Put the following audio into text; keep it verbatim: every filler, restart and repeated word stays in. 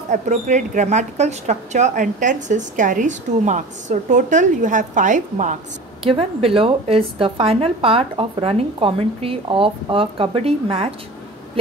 Appropriate grammatical structure and tenses carries two marks. So total you have five marks. Given below is the final part of running commentary of a Kabaddi match.